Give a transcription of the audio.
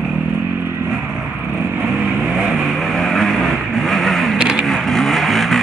(no speech)